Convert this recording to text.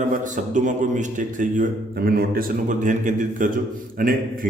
બરાબર, શબ્દોમાં કોઈ મિસ્ટેક થઈ ગઈ હોય, તમે નોટેશન ઉપર ધ્યાન કેન્દ્રિત કરજો અને.